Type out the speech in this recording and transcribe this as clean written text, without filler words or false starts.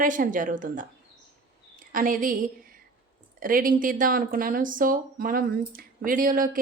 జరుగుతుందా అనేది రీడింగ్ తీద్దాం అనుకున్నాను. సో మనం వీడియోలోకి.